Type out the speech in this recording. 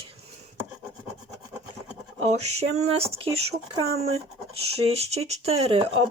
Osiemnastki szukamy. 34.